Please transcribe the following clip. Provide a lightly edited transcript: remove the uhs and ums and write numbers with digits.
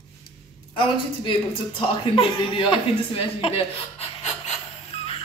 I want you to be able to talk in the video. I can just imagine you there.